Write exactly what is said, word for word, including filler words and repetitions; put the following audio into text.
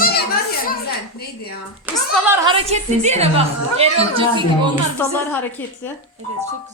Şey var ya güzel. Neydi ya? Ustalar hareketli diye bak. Erol Coki gibi onlar Ustalar hareketli. Evet, çok.